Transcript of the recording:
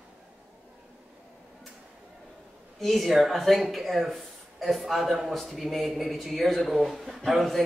Easier. I think if Adam was to be made maybe 2 years ago, I don't think.